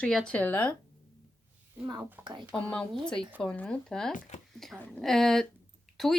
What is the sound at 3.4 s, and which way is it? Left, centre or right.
Speech, left.